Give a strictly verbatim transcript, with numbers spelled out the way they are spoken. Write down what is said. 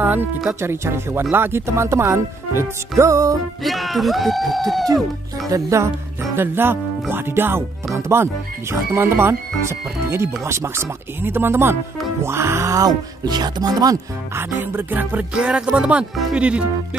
Kita cari-cari hewan lagi teman-teman. Let's go. Lala, lala, wadidaw teman-teman. Lihat teman-teman, sepertinya di bawah semak-semak ini teman-teman. Wow, lihat teman-teman, ada yang bergerak-bergerak teman-teman.